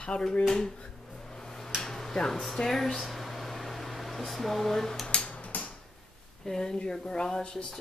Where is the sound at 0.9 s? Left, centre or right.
Centre.